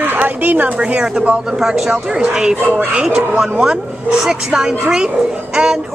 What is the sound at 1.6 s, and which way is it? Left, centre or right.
A woman's voice, centre.